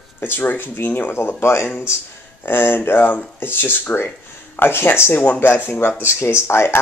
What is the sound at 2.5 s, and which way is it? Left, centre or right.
Speech, left.